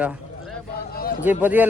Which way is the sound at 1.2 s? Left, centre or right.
Centre.